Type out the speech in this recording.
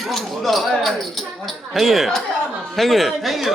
행일. 행일.